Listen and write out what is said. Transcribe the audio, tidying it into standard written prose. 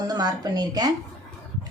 வந்து மார்க் பண்ணியிருக்கேன்.